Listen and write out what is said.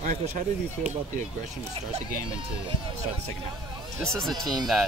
All right, Coach, how did you feel about the aggression to start the game and to start the second half? This is a team that